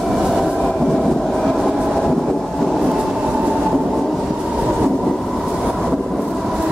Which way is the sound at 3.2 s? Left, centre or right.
Centre.